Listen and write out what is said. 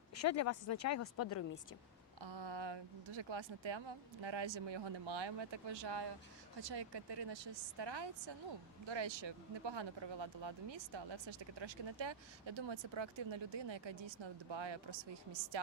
Що для вас означає господар у місті? Дуже класна тема. Наразі ми його не маємо, я так вважаю. Хоча як Катерина щось старається, ну, до речі, непогано провела до ладу міста, але все ж таки трошки не те. Я думаю, це проактивна людина, яка дійсно дбає про своїх містян.